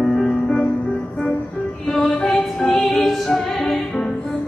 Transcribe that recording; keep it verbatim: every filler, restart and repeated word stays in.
You're the teacher.